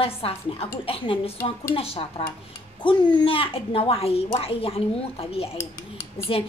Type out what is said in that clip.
صافنه أقول إحنا النسوان كلنا شاطرات، كنا عندنا وعي، وعي يعني مو طبيعي. زين.